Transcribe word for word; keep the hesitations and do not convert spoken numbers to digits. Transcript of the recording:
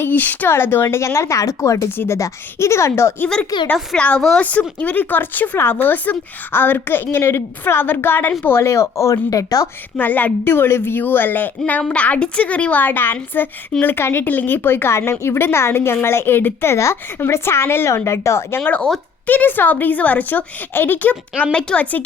ഇഷ്ടമുള്ളത് കൊണ്ട് ഞങ്ങൾ നടക്കുകയാട്ടോ ചെയ്തത്. ഇത് കണ്ടോ, ഇവർക്ക് ഇവിടെ ഫ്ലവേഴ്സും ഇവർ കുറച്ച് ഫ്ലവേഴ്സും അവർക്ക് ഇങ്ങനെ ഒരു ഫ്ലവർ ഗാർഡൻ പോലെ ഉണ്ട് കേട്ടോ. നല്ല അടിപൊളി വ്യൂ അല്ലേ? നമ്മുടെ അടിച്ചു കയറി വാ ഡാൻസ് നിങ്ങൾ കണ്ടിട്ടില്ലെങ്കിൽ പോയി കാണണം. ഇവിടെ നിന്നാണ് ഞങ്ങൾ എടുത്തത്. നമ്മുടെ ചാനലിലുണ്ട് കേട്ടോ. ഞങ്ങൾ ഒത്തിരി സ്ട്രോബെറീസ് പറിച്ചു. എനിക്കും അമ്മയ്ക്കും അച്ഛയ്ക്കും.